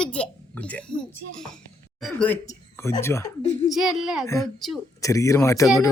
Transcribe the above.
ഗുജ്ജ. ഗൊജ്ജുവാ? ഗുജ്ജല്ല, ഗൊജ്ജു. ചെറിയൊരു മാറ്റം അങ്ങോട്ട്.